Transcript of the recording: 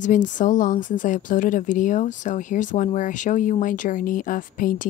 It's been so long since I uploaded a video, so here's one where I show you my journey of painting.